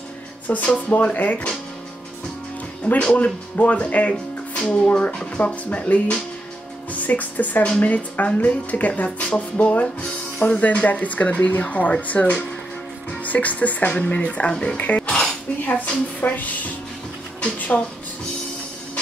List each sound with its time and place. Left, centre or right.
0.5 s speech: left
2.8 s speech: left
16.2 s speech: left